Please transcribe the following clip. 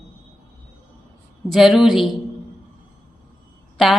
જરૂરી.